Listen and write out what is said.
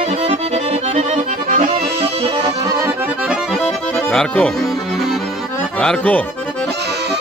Darko! Darko!